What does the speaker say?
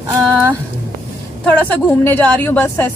थोड़ा सा घूमने जा रही हूँ बस।